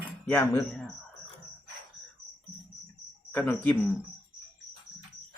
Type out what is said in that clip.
ย่างหมึก กับน้ำจิ้ม